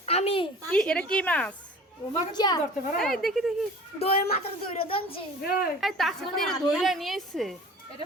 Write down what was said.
আমি। কি এটা কি মাছ? এই দেখি দেখি। দইয়ের মাথার দইরা দানছি। এই তার সাথে ধরে নিয়ে এসেছে।